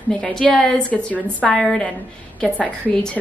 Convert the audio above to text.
Make ideas, gets you inspired, and gets that creativity.